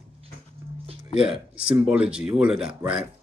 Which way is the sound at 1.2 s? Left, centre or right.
Centre.